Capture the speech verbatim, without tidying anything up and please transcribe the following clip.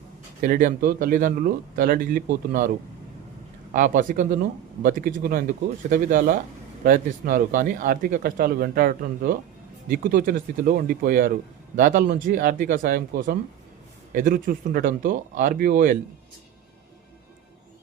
తెలియడంతో తల్లిదండ్రులు తల్లడిల్లిపోతున్నారు. ఆ పసికందును బతికించుకునేందుకు శతవిధాలా ప్రయత్నిస్తున్నారు. కానీ ఆర్థిక కష్టాలు వెంటాడటంతో దిక్కుతోచని స్థితిలో ఉండిపోయారు. దాతల నుంచి ఆర్థిక సాయం కోసం ఎదురు చూస్తుండటంతో ఆర్బీఓఎల్.